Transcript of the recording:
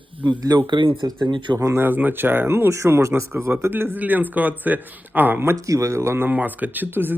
Для українців це нічого не означає. Ну, що можна сказати? Для Зеленського це мотиви Ілона Маска. Чи то